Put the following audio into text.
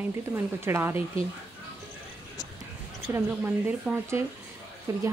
थी तो मैं उनको चढ़ा रही थी। फिर हम लोग मंदिर पहुँचे। फिर यहाँ।